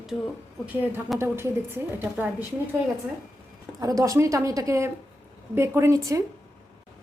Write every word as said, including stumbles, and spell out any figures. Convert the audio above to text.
একটু উঠিয়ে ঢাকনাটা উঠিয়ে দেখছি, এটা প্রায় বিশ মিনিট হয়ে গেছে। আরও দশ মিনিট আমি এটাকে বেক করে নিচ্ছি।